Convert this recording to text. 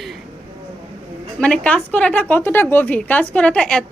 মানে কাজ করাটা কতটা গভীর, কাজ করাটা এত।